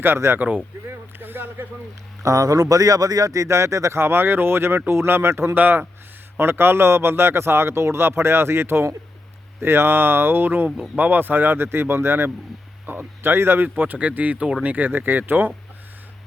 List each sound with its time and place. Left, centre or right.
0.0 s speech: right
0.3 s speech: right
2.2 s speech: right
3.9 s a man's voice: right
5.5 s a man's voice: right